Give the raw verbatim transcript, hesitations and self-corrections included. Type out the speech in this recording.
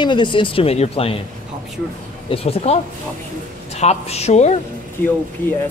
Name of this instrument you're playing? Topshur. Is what's it called? Topshur. Topshur? T O P.